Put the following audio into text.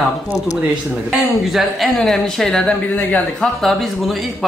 Bu koltuğumu değiştirmedim. En güzel, en önemli şeylerden birine geldik. Hatta biz bunu ilk